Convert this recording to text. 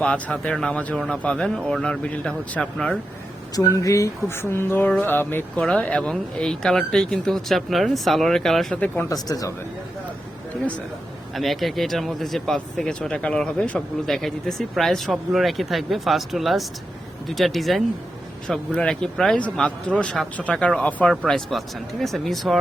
5 হাতের নামাজ ওড়না পাবেন। ওড়নার মিডিলটা হচ্ছে আপনার চুনরি, খুব সুন্দর মেক করা, এবং এই কালারটাই কিন্তু হচ্ছে আপনার সালোয়ারের কালার সাথে কন্ট্রাস্টে যাবে, ঠিক আছে? আমি একে একে এটার মধ্যে যে 5 থেকে 6টা কালার হবে সবগুলো দেখাই দিতেছি। প্রাইস সবগুলোর একই থাকবে, first to last দুইটা ডিজাইন সবগুলোর একই প্রাইস, মাত্র 700 টাকার অফার প্রাইস পাচ্ছেন, ঠিক আছে? মিস হওয়ার।